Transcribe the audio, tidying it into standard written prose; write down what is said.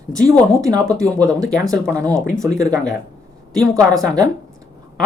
GO 149 வந்து cancel பண்ணணும் அப்படின்னு சொல்லியிருக்காங்க திமுக அரசாங்கம்.